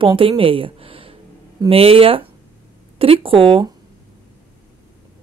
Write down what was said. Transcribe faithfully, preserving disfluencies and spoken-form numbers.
Ponto em meia. Meia, tricô.